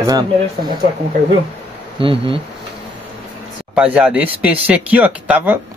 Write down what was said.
Tá vendo? Uhum. Rapaziada, esse PC aqui, ó, que tava